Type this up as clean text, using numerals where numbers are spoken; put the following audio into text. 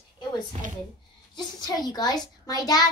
It was heaven. Just to tell you guys, my dad.